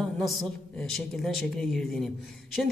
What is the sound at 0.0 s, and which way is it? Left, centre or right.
A man's voice, centre.